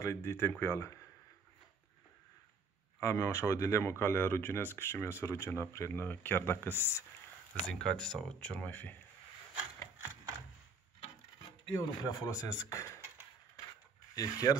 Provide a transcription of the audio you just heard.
De tencuială. Am eu așa o dilemă că le ruginesc și mi-o să rugină prin, chiar dacă sunt zincate sau ce mai fi. Eu nu prea folosesc echer.